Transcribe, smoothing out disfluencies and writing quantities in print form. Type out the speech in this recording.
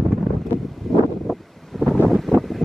(no speech)